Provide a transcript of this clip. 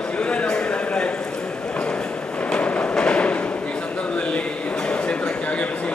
ಈ ಸಂದರ್ಭದಲ್ಲಿ ನಮ್ಮ ಕ್ಷೇತ್ರಕ್ಕೆ ಆಗಮಿಸಿ.